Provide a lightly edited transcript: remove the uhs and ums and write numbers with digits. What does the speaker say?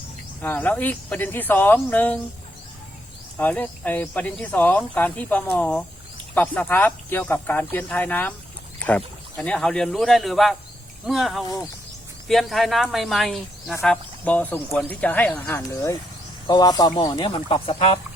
แล้วอีกประเด็นที่สองหนึ่ง เรียกไอประเด็นที่สองการที่ปลาหมอปรับสภาพเกี่ยวกับการเปลี่ยนถ่ายน้ำ ครับ อันนี้เราเรียนรู้ได้เลยว่าเมื่อเรา เปลี่ยนถ่ายน้ำใหม่ๆนะครับบ่สมควรที่จะให้อาหารเลย เพราะว่าปลาหมอเนี่ยมันปรับสภาพ